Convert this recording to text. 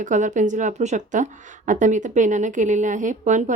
Colour pencil वापरू शकता. आता मी इथं पेनानं केलेले आहे, पण.